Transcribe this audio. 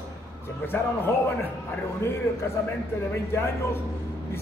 Se empezaron los jóvenes a reunir escasamente de 20 años.